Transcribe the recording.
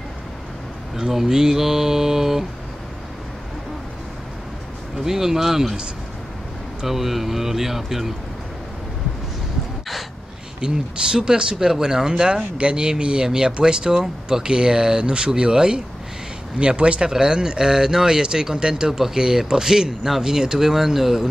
El domingo nada, no hice. Claro, me dolía la pierna. En súper, súper buena onda, gané mi apuesto porque no subió hoy. Mi apuesta, perdón. No, y estoy contento porque por fin, no, tuvimos un